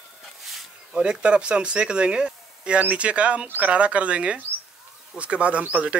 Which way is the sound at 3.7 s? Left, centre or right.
Right.